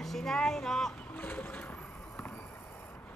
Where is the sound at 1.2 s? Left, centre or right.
Left.